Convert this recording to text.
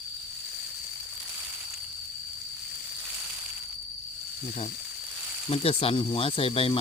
นะครับ มันจะสั่นหัวใส่ใบไม้